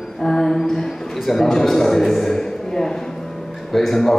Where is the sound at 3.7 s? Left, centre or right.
Centre.